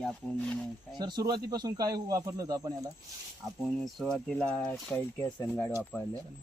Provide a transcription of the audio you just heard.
आपण काय? सर, सुरुवातीपासून काय वापरलं होतं आपण याला? आपण सुरुवातीला सॉईल केअर सनगार्ड वापरलं.